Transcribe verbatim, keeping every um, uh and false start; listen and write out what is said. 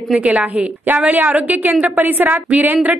केला आहे. यावेळी आरोग्य केंद्र परिसरात वीरेंद्र.